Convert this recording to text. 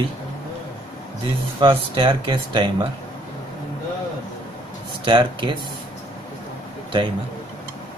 This is for staircase timer. Staircase timer.